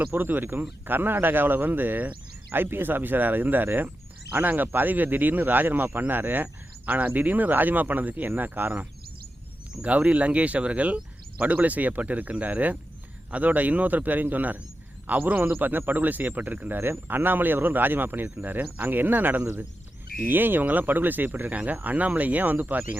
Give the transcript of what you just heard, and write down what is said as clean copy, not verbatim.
பொறுத்த வரைக்கும் கர்நாடகாவில் வந்து ஐபிஎஸ் ஆஃபீஸராக இருந்தார். ஆனால் அங்கே பதவியை திடீர்னு ராஜினாமா பண்ணார். ஆனால் திடீர்னு ராஜினாமா பண்ணதுக்கு என்ன காரணம்? கௌரி லங்கேஷ் அவர்கள் படுகொலை செய்யப்பட்டிருக்கின்றார். அதோட இன்னொருத்தர் பேரையும் சொன்னார், அவரும் வந்து பார்த்தீங்கன்னா படுகொலை செய்யப்பட்டிருக்கின்றார். அண்ணாமலை அவர்கள் ராஜினாமா பண்ணியிருக்கின்றார். அங்கே என்ன நடந்தது? ஏன் இவங்கெல்லாம் படுகொலை செய்யப்பட்டிருக்காங்க? அண்ணாமலை ஏன் வந்து பார்த்தீங்கன்னா